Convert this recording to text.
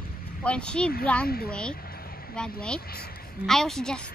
When she graduates, I was just